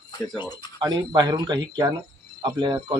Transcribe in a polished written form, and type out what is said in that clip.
त्याच्यावर. आणि बाहेरून काही कॅन आपल्या कॉलेज.